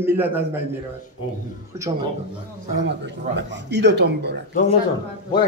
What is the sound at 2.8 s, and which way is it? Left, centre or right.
Speech, right.